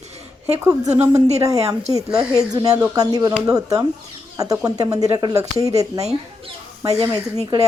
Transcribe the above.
हे खूप जुनं मंदिर आहे आमच्या इथलं. हे जुन्या लोकांनी बनवलं होतं. आता कोणत्या मंदिराकडे लक्षही देत नाही. माझ्या मैत्रिणीकडे.